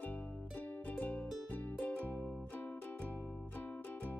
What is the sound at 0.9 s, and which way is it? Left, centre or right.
Music, left.